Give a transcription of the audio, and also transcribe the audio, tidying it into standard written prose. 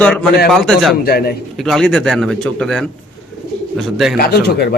মানে পালতে চান। যায় নাই। একটু আলগিতে দেন না ভাই, চোখটা দেন দর্শক, দেখেন। কাজল চোখের ভাই।